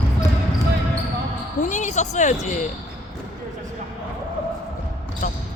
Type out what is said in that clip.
본인이 썼어야지.